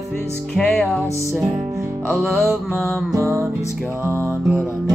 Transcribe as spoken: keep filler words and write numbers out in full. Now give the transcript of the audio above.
Is chaos and all of my money's gone, but I